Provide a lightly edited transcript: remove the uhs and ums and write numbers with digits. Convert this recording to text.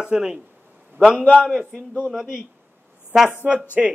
નહીં. ગંગા અને સિંધુ નદી શાશ્વત છે.